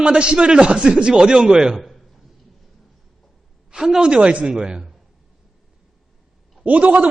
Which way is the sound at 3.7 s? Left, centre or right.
Centre.